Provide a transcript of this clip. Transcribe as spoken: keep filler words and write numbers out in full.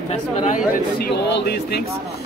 Mesmerize and see all these things.